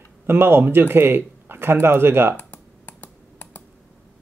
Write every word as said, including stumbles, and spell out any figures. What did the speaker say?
那么我们就可以看到这个。